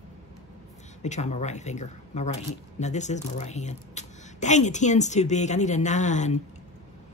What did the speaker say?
Let me try my right finger, my right hand. No, this is my right hand. Dang, a 10's too big. I need a 9.